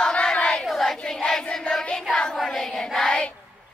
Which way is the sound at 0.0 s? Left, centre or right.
Left.